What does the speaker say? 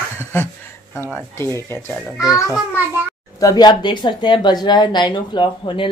हाँ ठीक है, चलो देखो। तो अभी आप देख सकते हैं बज रहा है 9 o'clock होने।